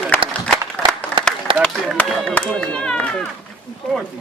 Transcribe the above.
Εντάξει. Όχι.